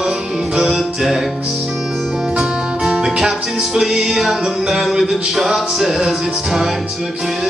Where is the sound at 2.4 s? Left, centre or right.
Centre.